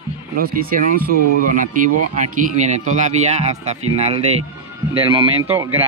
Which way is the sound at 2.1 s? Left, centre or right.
Right.